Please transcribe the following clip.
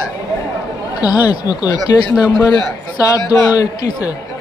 कहाँ इसमें कोई केस नंबर 7221 है।